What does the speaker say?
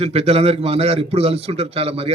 పెద్దలందరికీ మా అన్నగారు ఎప్పుడు కలుస్తుంటారు, చాలా మర్యాద.